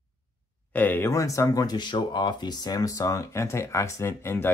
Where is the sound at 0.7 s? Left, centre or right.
Left.